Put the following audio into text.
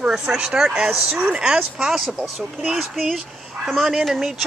For a fresh start as soon as possible. So please, please come on in and meet.